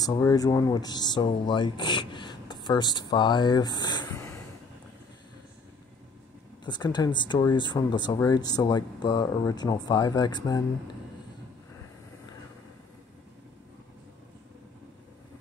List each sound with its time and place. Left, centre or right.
0.0 s speech: centre
6.6 s speech: centre